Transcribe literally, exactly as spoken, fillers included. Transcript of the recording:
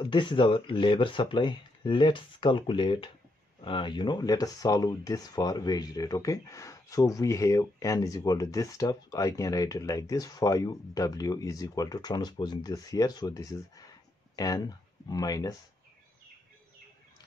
This is our labor supply. Let's calculate, uh, you know, let us solve this for wage rate. Okay, so we have n is equal to this stuff. I can write it like this: five W is equal to, transposing this here, so this is n minus.